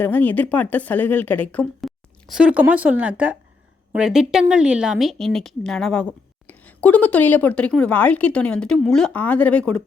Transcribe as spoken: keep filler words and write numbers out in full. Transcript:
எதிர்பார்த்த சலுகைகள் கிடைக்கும். சுருக்கமாக சொன்னாக்கா உங்களுடைய திட்டங்கள் எல்லாமே இன்னைக்கு நனவாகும். குடும்ப தொழிலை பொறுத்த வரைக்கும் உங்களுடைய வாழ்க்கை துணை வந்துட்டு முழு ஆதரவை கொடுப்பாங்க.